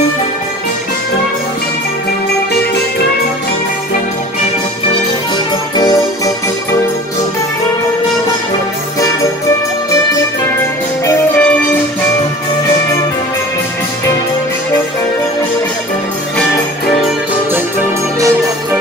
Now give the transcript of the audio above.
(no speech)